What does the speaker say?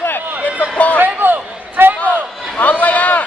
Get some points. Table! Table! All the way out.